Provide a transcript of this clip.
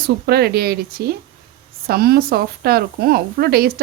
சூப்பராக ரெடி ஆகிடுச்சி. செம்ம சாஃப்டாக இருக்கும், அவ்வளோ டேஸ்ட்டாக.